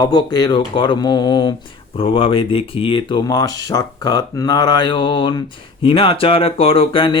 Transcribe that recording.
কর্ম। প্রভাবে দেখিয়ে তোমার সাক্ষাৎ নারায়ণ, হীনাচার করো কেন?